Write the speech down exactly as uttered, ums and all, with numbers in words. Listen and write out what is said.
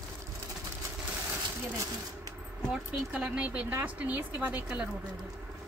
ये देखिए hot pink colour नहीं, लास्ट नहीं है, इसके बाद एक कलर हो गया।